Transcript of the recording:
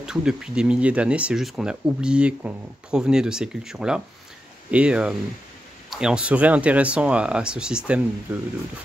Tout depuis des milliers d'années, c'est juste qu'on a oublié qu'on provenait de ces cultures-là. Et en se réintéressant à ce système de